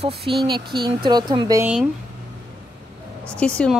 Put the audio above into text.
Fofinha que entrou também. Esqueci o nome.